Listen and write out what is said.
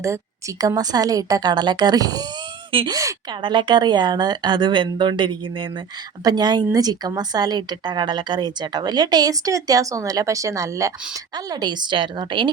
Chicken masala ഇട്ട കടലക്കറിയാണ് അത് വെന്തുകൊണ്ടിരിക്കുന്നതെന്ന്. അപ്പം ഞാൻ ഇന്ന് ചിക്കൻ മസാല ഇട്ടിട്ടാണ് കടലക്കറി വെച്ചേട്ടോ. വലിയ ടേസ്റ്റ് വ്യത്യാസമൊന്നുമില്ല, പക്ഷേ നല്ല നല്ല ടേസ്റ്റായിരുന്നു കേട്ടോ. എനിക്ക്.